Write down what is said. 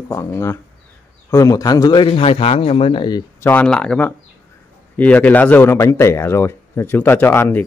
Khoảng hơn 1 tháng rưỡi đến 2 tháng em mới lại cho ăn lại các bạn. Khi cái lá dâu nó bánh tẻ rồi chúng ta cho ăn thì.